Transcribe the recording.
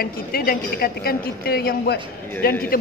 Kita dan kita katakan kita yang buat dan kita.